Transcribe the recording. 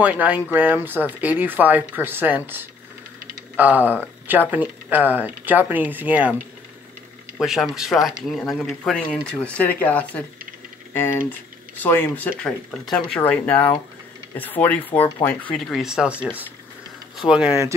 0.9 grams of 85% Japanese yam, which I'm extracting, and I'm going to be putting into acetic acid and sodium citrate. But the temperature right now is 44.3 degrees Celsius. So what I'm going to